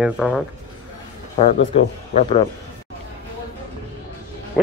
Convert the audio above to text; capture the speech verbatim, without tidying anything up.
Dog. All right, let's go. Wrap it up.